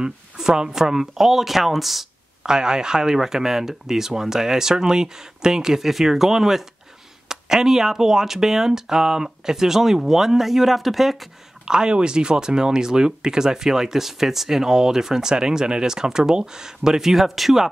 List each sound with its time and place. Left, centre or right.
0.4 s speech: centre
2.4 s speech: centre
11.6 s speech: centre